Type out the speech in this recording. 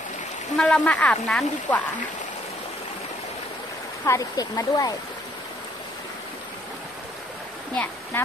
เรามาอาบน้ำดีกว่า พาเด็กๆมาด้วย เนี่ยน้ำ